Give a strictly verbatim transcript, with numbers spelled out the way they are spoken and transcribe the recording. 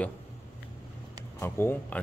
하고.